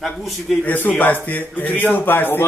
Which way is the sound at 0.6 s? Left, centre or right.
Left.